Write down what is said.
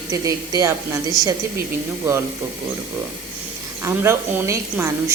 দেখতে দেখতে আপনাদের সাথে বিভিন্ন গল্প করব। আমরা অনেক মানুষ।